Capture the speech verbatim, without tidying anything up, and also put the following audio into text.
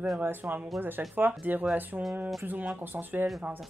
Nouvelle relation amoureuse à chaque fois, des relations plus ou moins consensuelles, enfin.